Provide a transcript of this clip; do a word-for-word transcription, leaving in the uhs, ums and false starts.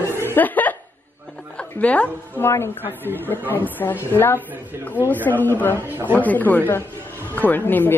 Wer? Morning Coffee Lip Pencil. Love, große Liebe. Große Okay, cool. Liebe. Cool, nehmen wir.